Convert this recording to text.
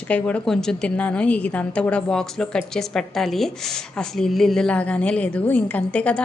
పుచ్చకాయ కూడా కొంచెం తిన్నాను. ఇదంతా కూడా బాక్స్లో కట్ చేసి పెట్టాలి. అసలు ఇల్లు ఇల్లు లాగానే లేదు. ఇంకంతే కదా.